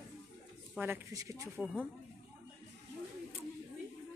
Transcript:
Voilà كيفاش كتشوفوهم.